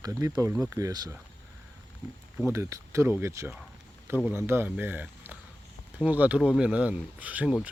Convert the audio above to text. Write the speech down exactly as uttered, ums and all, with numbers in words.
그 밑밥을 먹기 위해서 붕어들이 들어오겠죠. 들어오고 난 다음에 붕어가 들어오면은 수생곤충.